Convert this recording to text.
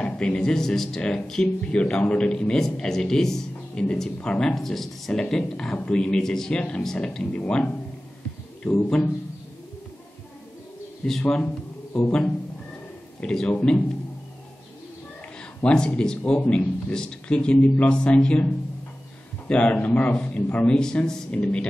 The images, just keep your downloaded image as it is in the zip format. Just select it. I have two images here. I'm selecting the one to open. This one, open. It is opening. Once it is opening, just click in the plus sign here. There are a number of informations in the meta.